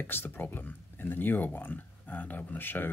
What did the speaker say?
Fix the problem in the newer one, and I want to show